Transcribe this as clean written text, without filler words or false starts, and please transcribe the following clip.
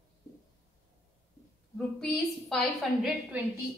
Rupees 520।